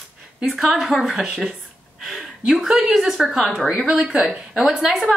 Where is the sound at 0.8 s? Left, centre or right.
Centre.